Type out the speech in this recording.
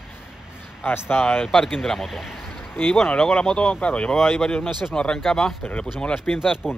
Hasta el parking de la moto. Y bueno, luego la moto, claro, llevaba ahí varios meses, no arrancaba, pero le pusimos las pinzas, pum,